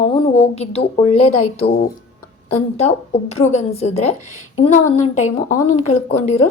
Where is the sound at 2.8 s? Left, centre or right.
Left.